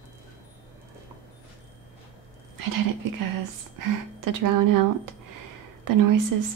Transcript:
I did it because to drown out the noises.